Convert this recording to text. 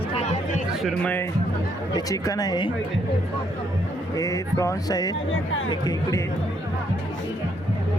सुरमई, हे चिकन आहे, हे प्रॉन्स आहे, एक इकडे.